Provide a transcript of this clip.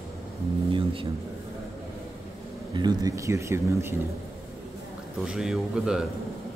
Мюнхен. Людвиг Кирхе в Мюнхене. Кто же ее угадает?